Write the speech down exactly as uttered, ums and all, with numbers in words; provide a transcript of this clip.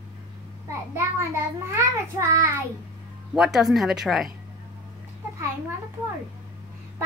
But that one doesn't have a tray. What doesn't have a tray? The Paint Runner Pro.